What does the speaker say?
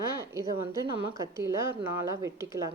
இதை வந்து நம்ம கத்தியில் நாலாக வெட்டிக்கலாங்க.